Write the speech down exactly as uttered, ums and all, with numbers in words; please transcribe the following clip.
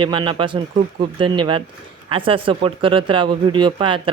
मनापासून खूप खूप धन्यवाद. असाच सपोर्ट करत राहा, व्हिडिओ पाहत.